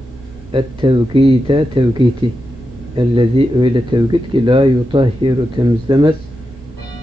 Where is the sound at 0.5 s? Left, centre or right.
Centre.